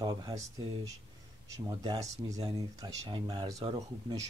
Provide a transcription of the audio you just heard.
هستش. شما دست می‌زنید قشنگ مرزا رو خوب نشون.